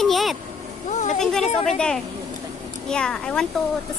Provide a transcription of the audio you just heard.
Yet. The penguin is over there. Yeah, I want to